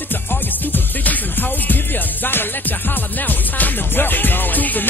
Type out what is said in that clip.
To all you stupid bitches and hoes, give you a dollar, let you holler. Now it's time to go. To the